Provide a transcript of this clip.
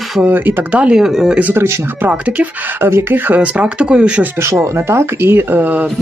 І так далі, езотеричних практиків, в яких з практикою щось пішло не так, і